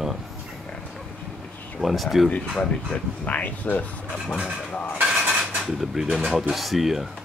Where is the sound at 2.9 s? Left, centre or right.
Centre.